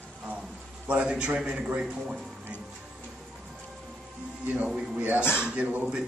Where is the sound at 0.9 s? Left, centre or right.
Centre.